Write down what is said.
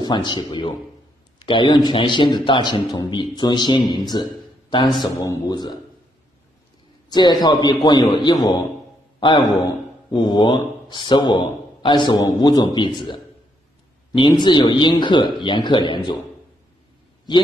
放弃不用，改用全新的大清铜币中兴宁字当10文母子。这一套币共有1文、2文、5文、10文、20文五种币值。宁字有阴刻、阳刻两种。阴。